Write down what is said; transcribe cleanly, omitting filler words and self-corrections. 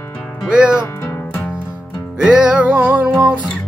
Well, everyone wants